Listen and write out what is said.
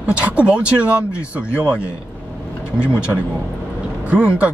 자꾸 멈추는 사람들이 있어, 위험하게. 정신 못 차리고. 그러니까.